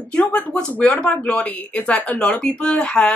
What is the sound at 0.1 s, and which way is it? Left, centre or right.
Speech, centre.